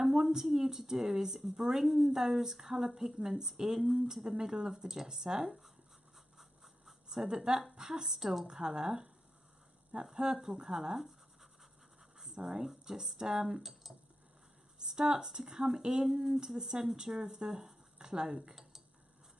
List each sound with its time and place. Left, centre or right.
0.1 s a woman's voice: centre
6.3 s a sound: centre
7.2 s a woman's voice: centre
8.5 s a woman's voice: centre
10.0 s a woman's voice: centre
12.2 s a sound: centre
12.6 s a woman's voice: centre
18.5 s tick-tock: centre